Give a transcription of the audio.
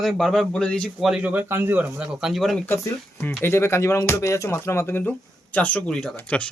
বারবার বলে দিয়েছি কোয়ালিটির উপরে। কাঞ্জিভারাম দেখো, কাঞ্জিভারাম ইক্কাত সিল্ক, এই টাইপের কাঞ্জিভারামগুলো পেয়ে যাচ্ছ মাত্র মাত্র কিন্তু 420 টাকা।